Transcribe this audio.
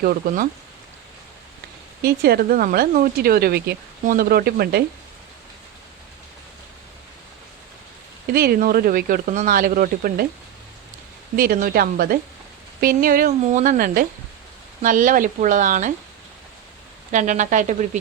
കൊടുക്കുന്നു. ഈ ചെറുത് നമ്മൾ 120 രൂപയ്ക്ക് 3 ഗ്രോട്ടിപ്പുണ്ട്. ഇത് 200 രൂപയ്ക്ക് കൊടുക്കുന്നു. 4 ഗ്രോട്ടിപ്പുണ്ട്. ഇത് 250. പിന്നെ ഒരു 3 എണ്ണം ഉണ്ട്, നല്ല വലിപ്പമുള്ളതാണ്. രണ്ടെണ്ണക്കായിട്ട്.